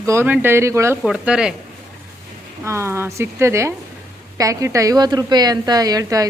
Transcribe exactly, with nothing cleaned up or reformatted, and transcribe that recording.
Government ಡೈರಿಗಳಲ್ಲಿ ಕೊಡ್ತಾರೆ, ಸಿಗ್ತದೆ. Packet ಐವತ್ತು ರೂಪಾಯಿ ಅಂತ ಹೇಳ್ತಾ.